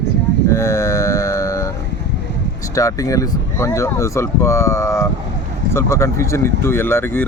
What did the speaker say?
ಸ್ಟಾರ್ಟಿಂಗಲ್ಲಿ ಕೊಂಚ ಸ್ವಲ್ಪ ಸ್ವಲ್ಪ ಕನ್ಫ್ಯೂಷನ್ ಇತ್ತು ಎಲ್ಲರಿಗೂ.